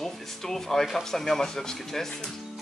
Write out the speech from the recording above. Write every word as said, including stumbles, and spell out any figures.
Doof ist doof, aber ich hab's dann mehrmals selbst getestet.